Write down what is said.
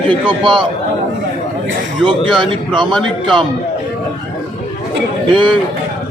एकोपा, योग्य आणि प्रामाणिक काम हे.